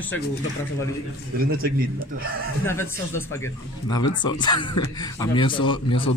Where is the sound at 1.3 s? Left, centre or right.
Right.